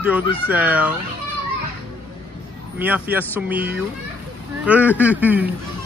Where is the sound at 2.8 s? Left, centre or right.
Centre.